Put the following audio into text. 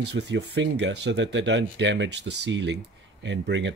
With your finger so that they don't damage the ceiling, and bring it.